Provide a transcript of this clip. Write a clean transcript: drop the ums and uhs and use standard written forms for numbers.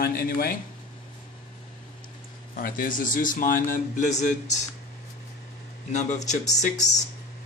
Anyway. Alright, there's the Zeus Miner, Blizzard, number of chips 6.